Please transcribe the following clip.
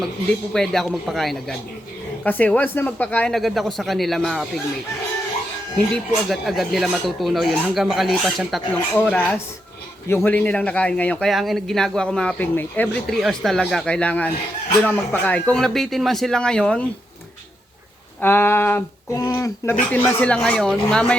Hindi po pwede ako magpakain agad. Kasi once na magpakain agad ako sa kanila, mga kapigmate, hindi po agad-agad nila matutunaw yun hanggang makalipas ng 3 oras yung huli nilang nakain ngayon. Kaya ang ginagawa ko, mga pigmate, every 3 hours talaga kailangan doon ako magpakain. Kung nabitin man sila ngayon, mamaya.